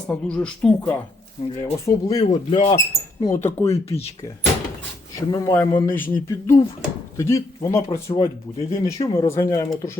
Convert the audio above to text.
Дуже штука, особливо для, ну, такої пічки. Що ми маємо нижній піддув, тоді вона працювати буде. Єдине, що ми розганяємо трошки.